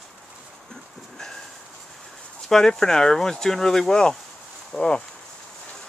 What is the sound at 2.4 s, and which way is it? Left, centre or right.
Speech, centre.